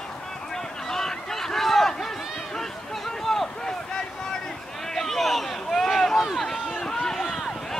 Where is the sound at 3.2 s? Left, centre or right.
Centre.